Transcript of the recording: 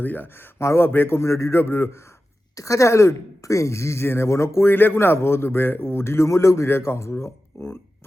သိလားငါတို့ကဘယ် community တော့ဘယ်လိုတခါကျအဲ့လိုတွေ့ရင်ရည်ကျင်တယ်ပေါ့နော်ကိုရီလည်းခုနဘောသူပဲဟိုဒီလိုမျိုးလုပ်နေတဲ့ကောင်ဆိုတော့။